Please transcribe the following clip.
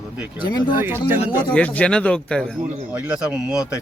ಎಷ್ಟು ಜನದ ಹೋಗ್ತಾ ಇದೆ? ಇಲ್ಲ ಸರ್, ಒಂದು 35.